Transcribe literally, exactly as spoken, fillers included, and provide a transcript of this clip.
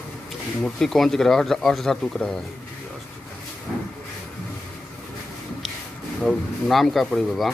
मूर्ति कौन चीज के रहे? अष्ट धातु के रहे। तो नाम का पड़ी बाबा?